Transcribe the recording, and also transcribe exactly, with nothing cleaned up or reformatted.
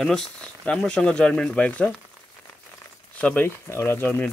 हेर्नुहोस्, राम्रोसँग जर्मिनेट भएको छ सबै एउटा जर्मिनेट।